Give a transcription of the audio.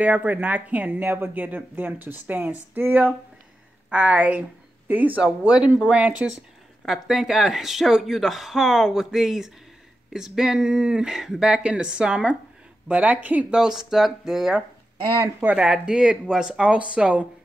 And I can never get them to stand still. These are wooden branches. I think I showed you the haul with these. It's been back in the summer, but I keep those stuck there. And what I did was also